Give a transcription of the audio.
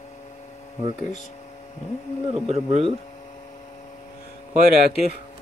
Workers, a little bit of brood. Quite active.